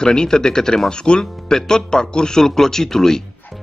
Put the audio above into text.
Hrănită de către mascul pe tot parcursul clocitului.